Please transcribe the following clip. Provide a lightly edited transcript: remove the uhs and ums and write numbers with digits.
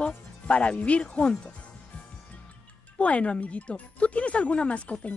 Para vivir juntos. Bueno, amiguito, ¿tú tienes alguna mascota en